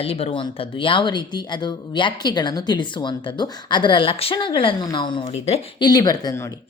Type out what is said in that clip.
ಬರುವಂಥದ್ದು ಯಾವ ರೀತಿ ಅದು ವ್ಯಾಖ್ಯೆಗಳನ್ನು ತಿಳಿಸುವಂಥದ್ದು, ಅದರ ಲಕ್ಷಣಗಳನ್ನು ನಾವು ನೋಡಿದರೆ ಇಲ್ಲಿ ಬರ್ತದೆ ನೋಡಿ.